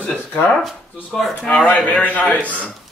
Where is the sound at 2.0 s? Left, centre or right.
Left.